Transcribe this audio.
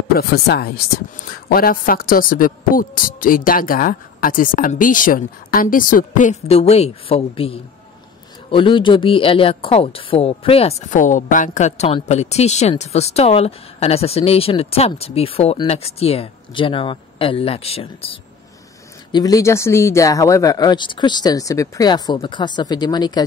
Prophesied. Other factors will be put a dagger at his ambition, and this will pave the way for Obi. Olujobi earlier called for prayers for banker-turned politician to forestall an assassination attempt before next year general elections. The religious leader, however, urged Christians to be prayerful because of a demonic